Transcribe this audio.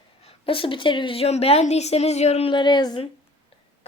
Nasıl bir televizyon, beğendiyseniz yorumlara yazın.